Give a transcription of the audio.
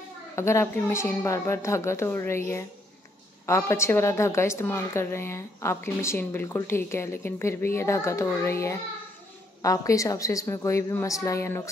अगर आपकी मशीन बार बार धागा तोड़ रही है, आप अच्छे वाला धागा इस्तेमाल कर रहे हैं, आपकी मशीन बिल्कुल ठीक है, लेकिन फिर भी ये धागा तोड़ रही है, आपके हिसाब से इसमें कोई भी मसला या नुक्स।